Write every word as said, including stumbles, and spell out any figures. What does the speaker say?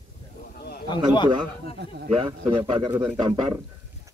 Hang Tuah, ya, Sungai Pagar, Kabupaten Kampar.